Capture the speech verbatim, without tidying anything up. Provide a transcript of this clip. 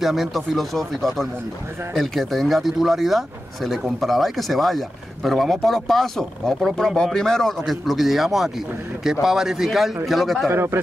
Planteamiento filosófico a todo el mundo. El que tenga titularidad se le comprará y que se vaya. Pero vamos por los pasos, vamos por los pasos, vamos primero lo que, lo que llegamos aquí, que es para verificar qué es lo que está.